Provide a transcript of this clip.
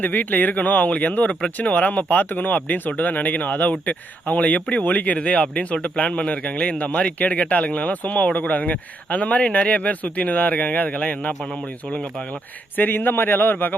இந்த வீட்டில் இருக்கணும், அவங்களுக்கு எந்த ஒரு பிரச்சனையும் வராமல் பார்த்துக்கணும் அப்படின்னு சொல்லிட்டு தான் நினைக்கணும். அதை விட்டு அவங்கள எப்படி ஒழிக்கிறது அப்படின்னு சொல்லிட்டு பிளான் பண்ணிருக்காங்களே. இந்த மாதிரி கேடு கெட்ட ஆளுங்களெல்லாம் சும்மா விடக்கூடாதுங்க. அந்த மாதிரி நிறைய பேர் சுற்றின்னு தான் இருக்காங்க. அதுக்கெல்லாம் என்ன பண்ண முடியும் சொல்லுங்க பார்க்கலாம். சரி, இந்த மாதிரி எல்லாம் ஒரு பக்கம்.